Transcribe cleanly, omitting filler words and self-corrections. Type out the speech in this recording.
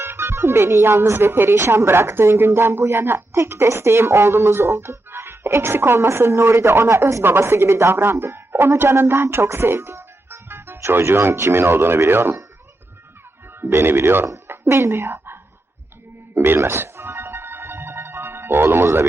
Beni yalnız ve perişan bıraktığın günden bu yana tek desteğim oğlumuz oldu. Eksik olmasın Nuri de ona öz babası gibi davrandı. Onu canından çok sevdi. Çocuğun kimin olduğunu biliyor mu? Beni biliyor mu? Bilmiyor. Bilmez. Oğlumuz da.